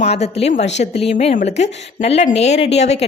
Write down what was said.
மாதத்துலேயும் வருஷத்துலேயுமே நம்மளுக்கு நல்ல நேரடியாகவே.